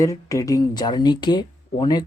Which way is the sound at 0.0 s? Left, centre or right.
Centre.